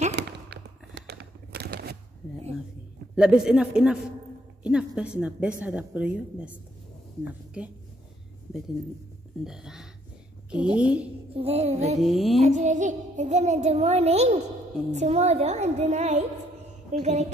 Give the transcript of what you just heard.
لا ما في. لا بس enough enough enough، بس enough، بس هذا for you، بس enough، okay. بعدين okay. And then, بعدين and then in the morning, tomorrow in the night, we're gonna.